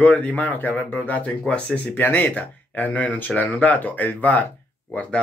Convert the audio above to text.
Rigore di mano che avrebbero dato in qualsiasi pianeta e a noi non ce l'hanno dato, e il VAR guardava.